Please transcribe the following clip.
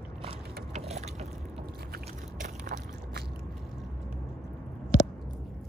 (no speech)